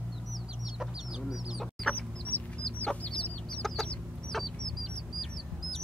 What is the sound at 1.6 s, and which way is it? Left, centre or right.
Chicken, centre.